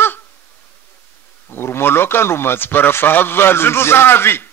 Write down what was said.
Urumolwa kandru matsi para fahavalu. Zindru za havi.